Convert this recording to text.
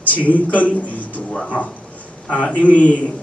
晴耕雨读啊，吼啊，因为。